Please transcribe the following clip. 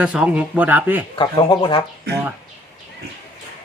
26บ่ดับเด้ ครับสองพ่อพุทธครับ บ่